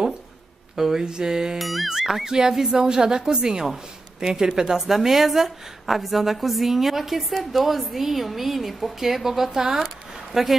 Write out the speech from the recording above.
Oi, gente. Aqui é a visão já da cozinha, ó. Tem aquele pedaço da mesa, a visão da cozinha. Um aquecedorzinho mini, porque Bogotá, pra quem